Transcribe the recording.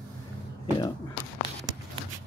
Yeah.